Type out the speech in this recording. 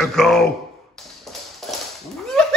Go.